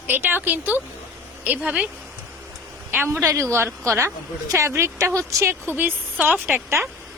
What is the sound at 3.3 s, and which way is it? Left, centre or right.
A woman's voice, right.